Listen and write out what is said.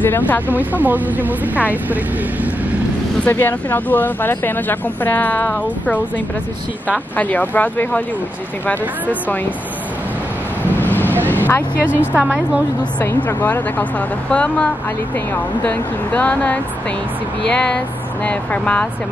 Ele é um teatro muito famoso de musicais por aqui. Se você vier no final do ano, vale a pena já comprar o Frozen pra assistir, tá? Ali, ó, Broadway Hollywood, tem várias sessões. Aqui a gente tá mais longe do centro agora, da Calçada da Fama. Ali tem, ó, um Dunkin' Donuts, tem CVS, né, farmácia.